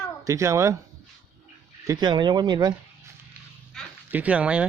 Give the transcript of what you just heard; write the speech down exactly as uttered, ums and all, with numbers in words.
ติดเครื่องมั้ง ติดเครื่องแล้วยกไว้มีดมั้ง ติดเครื่องไหมไหม